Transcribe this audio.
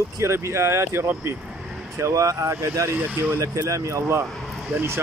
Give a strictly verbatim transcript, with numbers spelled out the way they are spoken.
ذكر بآيات ربك، کەوا ئاگاداری دەکەیەوە لە کەلامی الله، لە.